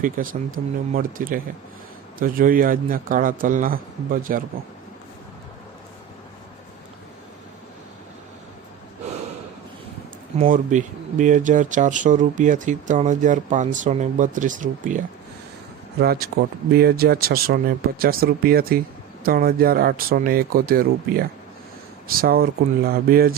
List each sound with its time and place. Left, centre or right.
0.0 s a man's voice: right
10.4 s a man's voice: right